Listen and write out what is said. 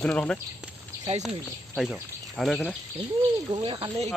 তহঁতে? চাইছোঁ। চাইছ, ভাল হৈছেনে? গৰুৱে খালে।